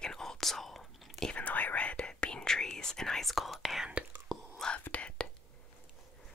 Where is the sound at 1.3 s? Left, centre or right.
Left; by 3.9 s centre.